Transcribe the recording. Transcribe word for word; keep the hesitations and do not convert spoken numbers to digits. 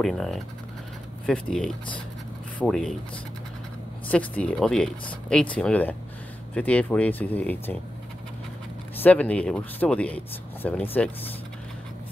forty-nine, fifty-eight, forty-eight, sixty-eight, all the eights, eighteen, look at that. fifty-eight, forty-eight, sixty-eight, eighteen. seventy-eight, we're still with the eights. seventy-six,